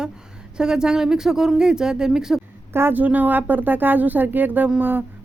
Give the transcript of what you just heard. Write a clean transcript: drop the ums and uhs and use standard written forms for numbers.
सगळं चांगलं मिक्स करून घ्यायचं. ते मिक्स काजू न वापरता काजूसारखी एकदम.